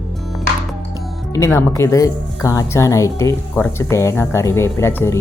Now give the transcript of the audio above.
ഇനി നമുക്കിത് കാച്ചാനായിട്ട് കുറച്ച് തേങ്ങ, കറിവേപ്പില, ചെറിയ